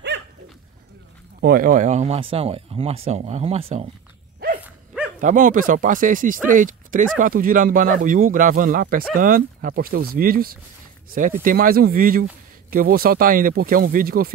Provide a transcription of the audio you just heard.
Olha, olha, arrumação, olha, arrumação, arrumação. Tá bom, pessoal, passei esses 3, 4 dias lá no Banabuiú, gravando lá, pescando. Já postei os vídeos, certo? E tem mais um vídeo que eu vou soltar ainda, porque é um vídeo que eu fiz.